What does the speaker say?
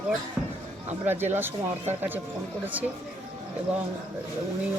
আমরা জেলা সমাহর্তার কাছে ফোন করেছি এবং উনি।